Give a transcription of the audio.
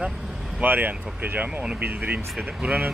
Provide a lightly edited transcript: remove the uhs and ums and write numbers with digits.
Var yani Tokyo Cami, onu bildireyim istedim. Buranın